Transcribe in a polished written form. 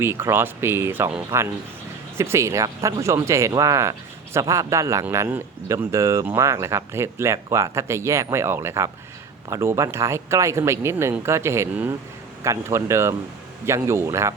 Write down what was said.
V-Cross ปี 2014 นะครับ ท่านผู้ชมจะเห็นว่าสภาพด้านหลังนั้นเดิมๆมากเลยครับแรกว่าถ้าจะแยกไม่ออกเลยครับ พอดูบ้านท้ายใกล้ขึ้นมาอีกนิดนึงก็จะเห็นกันชนเดิมยังอยู่นะครับ